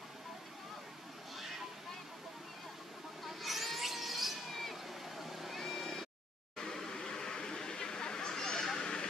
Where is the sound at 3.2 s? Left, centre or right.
Centre.